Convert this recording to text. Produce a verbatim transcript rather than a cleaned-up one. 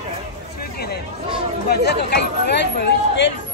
Chicken.